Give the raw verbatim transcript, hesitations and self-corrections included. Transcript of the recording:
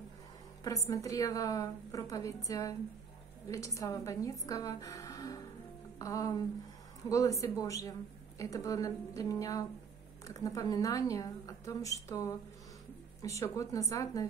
Просмотрела проповедь Вячеслава Баницкого о голосе Божьем. Это было для меня как напоминание о том, что еще год назад,